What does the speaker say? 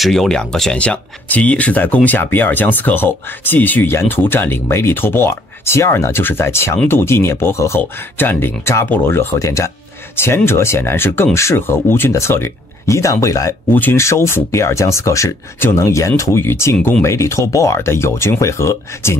只有两个选项，其一是在攻下别尔江斯克后，继续沿途占领梅利托波尔；其二呢，就是在强渡第聂伯河后占领扎波罗热核电站。前者显然是更适合乌军的策略。一旦未来乌军收复别尔江斯克市，就能沿途与进攻梅利托波尔的友军会合，紧。